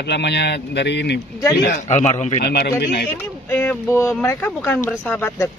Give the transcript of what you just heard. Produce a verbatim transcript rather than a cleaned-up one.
Lamanya dari ini. Jadi Vina. Almarhum Vina. Jadi Almarhum Vina itu. Ini eh, bu, mereka bukan bersahabat dekat.